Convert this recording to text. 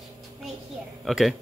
Right here. Okay.